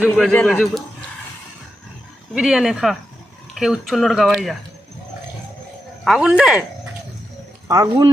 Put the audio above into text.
বিরিয়ানি খা, খেয়ে উচ্ছন্নর গাওয়াই যা। আগুন দে। আগুন।